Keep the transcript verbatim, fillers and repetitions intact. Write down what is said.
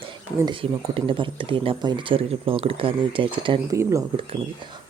ഇന്ന് എന്റെ ശീമക്കുട്ടീന്റെ ബർത്ത്ഡേ ഉണ്ട്. അപ്പോൾ അതിന്റെ ചെറിയൊരു വ്ളോഗ് എടുക്കാമെന്ന് വിചാരിച്ചിട്ടാണ് ഈ വ്ളോഗ് എടുക്കുന്നത്.